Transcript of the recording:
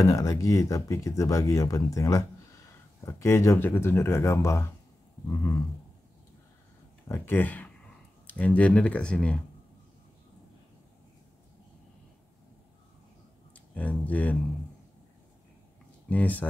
Banyak lagi, tapi kita bagi yang penting lah. Okey, jom cikgu tunjuk dekat gambar. Okey, enjin ni dekat sini. Enjin ni.